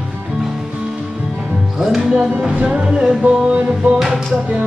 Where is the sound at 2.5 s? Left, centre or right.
Right.